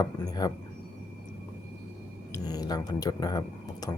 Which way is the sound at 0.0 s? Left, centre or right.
Centre.